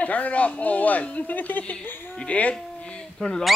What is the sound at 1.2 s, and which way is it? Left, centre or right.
Speech, left.